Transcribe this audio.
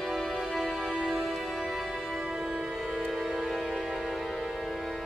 (no speech)